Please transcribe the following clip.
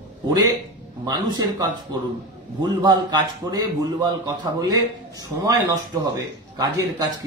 করে মানুষের কাজ করুন। ভুলভাল কাজ করে ভুলভাল কথা বলে সময় নষ্ট হবে, কাজের কাজ।